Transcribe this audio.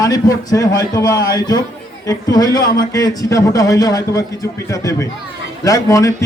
পানি পড়ছে, হয়তোবা আয়োজক একটু হইলেও আমাকে ছিটাফোটা হইলেও হয়তোবা কিছু পিঠা দেবে। যাক, মনের।